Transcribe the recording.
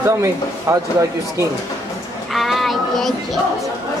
Tell me, how'd you like your skiing? I like it.